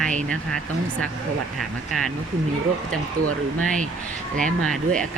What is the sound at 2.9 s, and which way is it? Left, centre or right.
Speech, right.